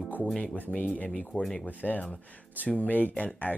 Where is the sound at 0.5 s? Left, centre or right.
Left.